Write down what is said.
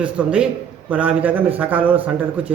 తెలుస్తుంది. మరి ఆ విధంగా మీరు సకాలంలో సెంటర్కు.